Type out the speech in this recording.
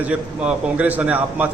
જે કોંગ્રેસ અને આપમાંથી.